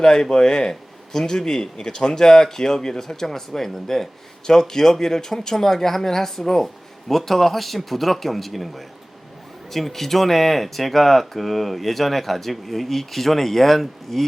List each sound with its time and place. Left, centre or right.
0.0 s speech: left